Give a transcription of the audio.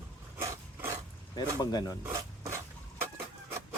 Meron bang ganon?